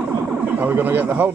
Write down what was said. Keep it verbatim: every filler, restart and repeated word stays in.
Are we gonna get the whole